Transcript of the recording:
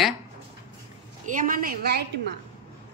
એમાં નહીં, વ્હાઈટમાં.